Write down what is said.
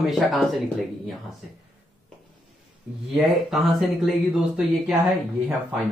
हमेशा कहां से निकलेगी, यहां से। ये कहां से निकलेगी दोस्तों, ये क्या है, ये है फाइनल।